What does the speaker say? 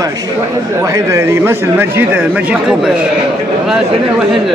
Waḥid, gma-s n Maǧid Kubac. Waḥid.